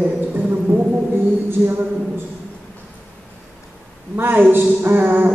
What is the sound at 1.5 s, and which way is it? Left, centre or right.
Speech, right.